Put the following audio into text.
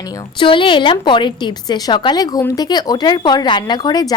চলে এলাম পরের টিপসে। সকালে ঘুম থেকে ওঠার পর রান্নাঘরে।